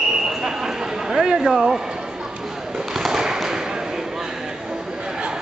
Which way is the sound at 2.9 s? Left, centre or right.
Centre.